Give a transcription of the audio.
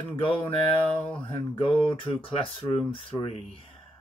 And go now and go to classroom 3.